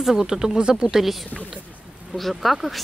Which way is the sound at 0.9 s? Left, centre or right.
Centre.